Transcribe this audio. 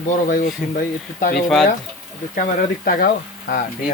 বড় ভাই ওসিম ভাই, একটু তাকাও। রিফাত। ভাইয়া, একটু ক্যামেরার দিক তাকাও। হ্যাঁ, ঠিক।